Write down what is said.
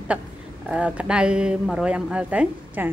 ទឹកក្តៅ 100 ml ទៅចា។